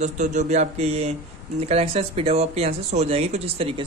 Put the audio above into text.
दोस्तों जो भी आपकी ये कनेक्शन स्पीड है वो आपके यहाँ से शो हो जाएगी कुछ इस तरीके से।